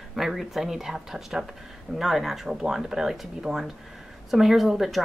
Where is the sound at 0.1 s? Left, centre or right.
Centre.